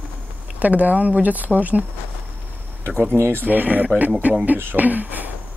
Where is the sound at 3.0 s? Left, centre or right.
Right.